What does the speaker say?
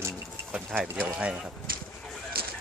คนถ่ายวิดีโอให้นะครับ